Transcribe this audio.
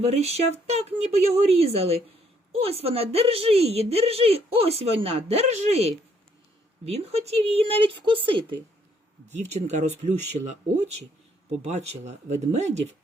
Верещав так, ніби його різали. Ось вона, держи її, держи, ось вона, держи. Він хотів її навіть вкусити. Дівчинка розплющила очі, побачила ведмедів.